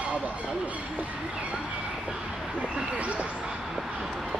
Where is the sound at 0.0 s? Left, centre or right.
Right.